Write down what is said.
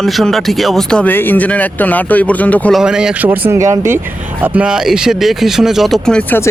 কন্ডিশনটা ঠিকই অবস্থা হবে। ইঞ্জিনের একটা নাটও এই পর্যন্ত খোলা হয় নাই, 100% গ্যারান্টি। আপনারা এসে দেখে শুনে যতক্ষণ ইচ্ছা।